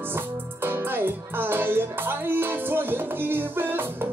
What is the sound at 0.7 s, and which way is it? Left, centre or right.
Music, right.